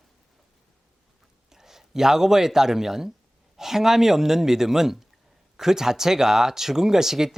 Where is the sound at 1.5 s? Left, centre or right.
Centre.